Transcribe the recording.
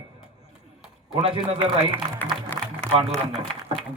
कोणाची नजर राहील? पांडुरंगाची.